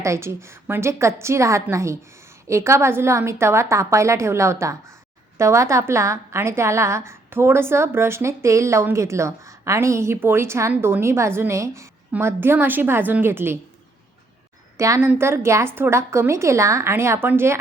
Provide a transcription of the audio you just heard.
लाटायची, म्हणजे कच्ची राहत नाही. एका बाजूला आम्ही तवा तापायला ठेवला होता. तवा तापला आणि त्याला थोडंसं ब्रशने तेल लावून घेतलं आणि ही पोळी छान दोन्ही बाजूने मध्यम अशी भाजून घेतली. त्यानंतर गॅस थोडा कमी केला आणि आपण जे.